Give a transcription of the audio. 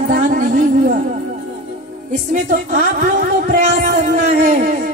दान नहीं हुआ। इसमें तो आप लोगों को प्रयास करना है।